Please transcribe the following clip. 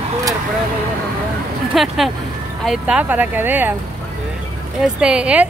Ahí está, para que vean.